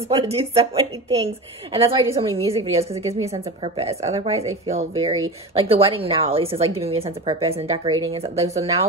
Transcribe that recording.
Want to do so many things. And that's why I do so many music videos, because it gives me a sense of purpose. Otherwise, I feel very, like the wedding now at least is like giving me a sense of purpose and decorating and stuff. So now